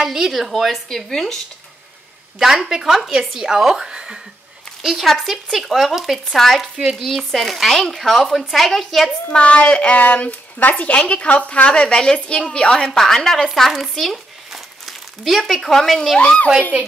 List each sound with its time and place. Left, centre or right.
0.0 s speech: centre
2.3 s speech: centre
4.8 s speech: centre
9.4 s a woman's voice: left
12.7 s a woman's voice: centre
16.2 s a woman's voice: left